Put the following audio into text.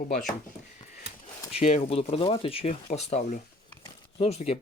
Побачимо, чи я його буду продавати, чи поставлю. Знову ж таки,